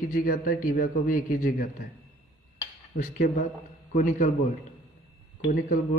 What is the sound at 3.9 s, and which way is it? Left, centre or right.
Speech, left.